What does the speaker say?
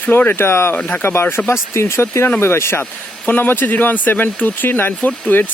Floor, এটা Dhaka 1205, 393/7। Phone নম্বর হচ্ছে 017239428।